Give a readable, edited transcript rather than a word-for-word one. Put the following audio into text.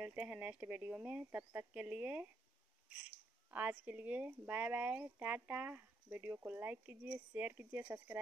मिलते हैं next video में, तब तक के लिए आज के लिए bye bye, Tata. Video को लाइक कीजिए, शेयर कीजिए, सब्सक्राइब।